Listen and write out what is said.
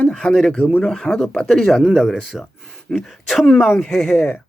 하늘의 그물을 하나도 빠뜨리지 않는다 그랬어. 천망해해.